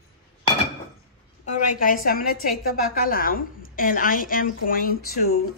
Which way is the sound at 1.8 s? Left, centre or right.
Left.